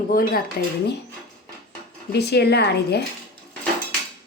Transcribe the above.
ಬೌಲ್ಗೆ ಹಾಕ್ತಾಯಿದ್ದೀನಿ. ಬಿಸಿ ಎಲ್ಲ ಆರಿದೆ.